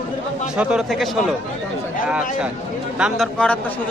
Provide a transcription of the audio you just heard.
17 থেকে 16। আচ্ছা, দাম দর করার তো সুযোগ।